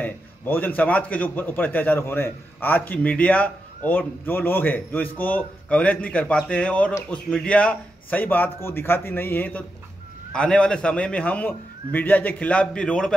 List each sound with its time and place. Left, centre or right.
0.0 s a man's voice: left
10.3 s a man's voice: centre